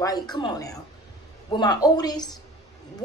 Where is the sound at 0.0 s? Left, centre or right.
Centre.